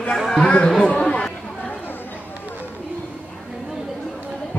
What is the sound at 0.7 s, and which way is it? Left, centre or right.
Speech, centre.